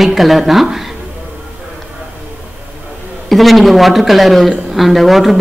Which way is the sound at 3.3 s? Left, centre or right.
Centre.